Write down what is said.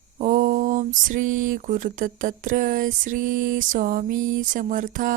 Om Shri Guru Dattatray Shri Swami Samartha.